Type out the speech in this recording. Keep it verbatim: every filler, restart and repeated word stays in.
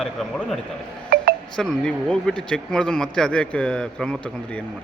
ಕಾರ್ಯಕ್ರಮಗಳು ನಡೀತವೆ. ಸರ್, ನೀವು ಹೋಗ್ಬಿಟ್ಟು ಚೆಕ್ ಮಾಡಿದ್ರೆ ಮತ್ತೆ ಅದೇ ಕ- ಕ್ರಮ ತಗೊಂಡ್ರೆ ಏನು ಮಾಡ್ತೀರಿ?